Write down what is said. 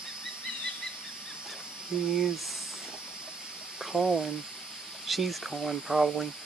He's calling. She's calling, probably.